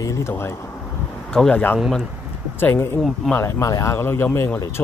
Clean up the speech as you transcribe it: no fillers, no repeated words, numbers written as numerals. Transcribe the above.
呢度係9日25蚊，即係馬來亞嗰度有咩我哋出。